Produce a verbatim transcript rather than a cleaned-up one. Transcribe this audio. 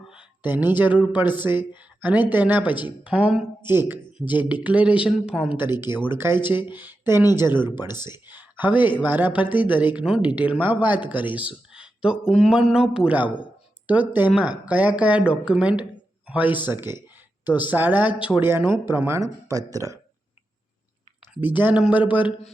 તેની જરૂર પડશે અને તેના પછી ફોર્મ એક, જે ડિક્લેરેશન ફોર્મ તરીકે ઓળખાય છે, તેની જરૂર પડશે. હવે વારાફરતી દરેકનું ડિટેલમાં વાત કરીશું. તો ઉંમરનો પુરાવો, તો તેમાં કયા કયા ડોક્યુમેન્ટ હોઈ શકે? તો શાળા છોડ્યાનું પ્રમાણપત્ર. બીજા નંબર પર.